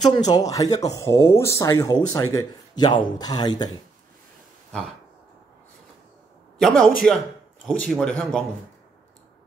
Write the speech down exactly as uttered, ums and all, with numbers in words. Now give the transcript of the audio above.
中咗喺一個好細好細嘅猶太地啊！有咩好處啊？好似我哋香港咁。